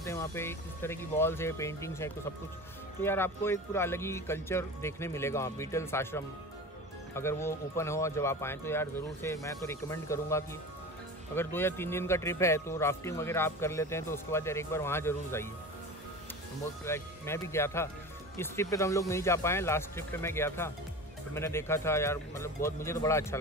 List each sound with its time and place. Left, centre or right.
0.0 s speech: centre
16.8 s speech: centre